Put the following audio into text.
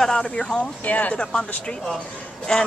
Out of your home and ended up on the street. And